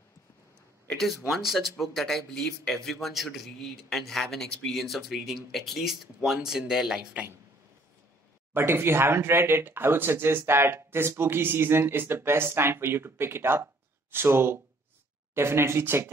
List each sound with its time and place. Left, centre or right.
0.9 s speech: centre
8.5 s speech: right